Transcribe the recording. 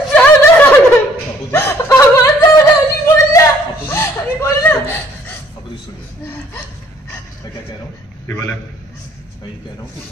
जाओ ना। भगवान जाओ ना, नहीं बोलना, नहीं बोलना। अबू जी सुनिए, मैं क्या कह रहा हूँ? ये बोले। मैं ये कह रहा हूँ कि।